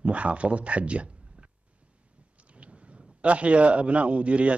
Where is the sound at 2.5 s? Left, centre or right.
Right.